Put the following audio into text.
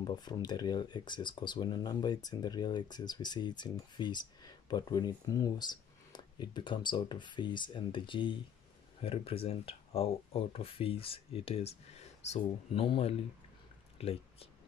From the real axis, because when a number is in the real axis, we say it's in phase, but when it moves, it becomes out of phase, and the j represent how out of phase it is. So normally, like